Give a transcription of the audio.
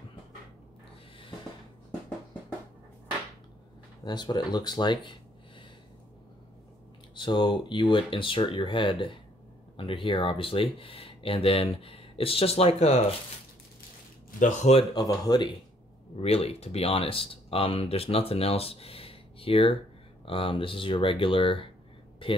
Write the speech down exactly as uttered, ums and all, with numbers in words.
That's what it looks like. So you would insert your head under here, obviously, and then it's just like a the hood of a hoodie, really, to be honest. Um, there's nothing else here. Um, this is your regular pin.